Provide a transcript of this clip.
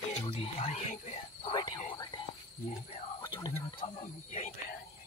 यहीं पे वो बैठे हैं, वो बैठे हैं, यहीं पे, वो छोटे छोटे यहीं पे।